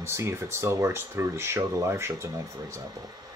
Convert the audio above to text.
See if it still works through the show, the live show tonight, for example.